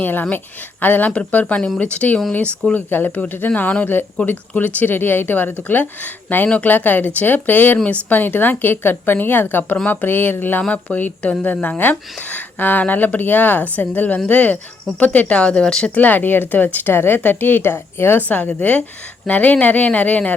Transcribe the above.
எல்லாமே அதெல்லாம் ப்ரிப்பேர் பண்ணி முடிச்சுட்டு இவங்களையும் ஸ்கூலுக்கு கிளப்பி விட்டுட்டு நானும் குளித்து ரெடி ஆகிட்டு வரதுக்குள்ளே 9 o'clock ஆகிடுச்சு. ப்ரேயர் மிஸ் பண்ணிட்டு தான் கேக் கட் பண்ணி அதுக்கப்புறமா ப்ரேயர் இல்லாமல் போயிட்டு வந்திருந்தாங்க. நல்லபடியாக செந்தில் வந்து 38வது வருஷத்தில் அடி எடுத்து வச்சுட்டாரு. 38 இயர்ஸ் ஆகுது. நிறைய நிறைய நிறைய.